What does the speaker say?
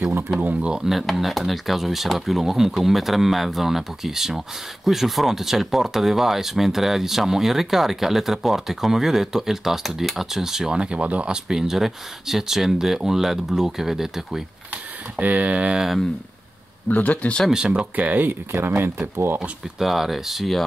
Uno più lungo nel caso vi serva più lungo, comunque 1,5 metri non è pochissimo. Qui sul fronte c'è il porta device mentre è, diciamo, in ricarica, le tre porte come vi ho detto e il tasto di accensione che vado a spingere, si accende un LED blu che vedete qui. L'oggetto in sé mi sembra ok, chiaramente può ospitare sia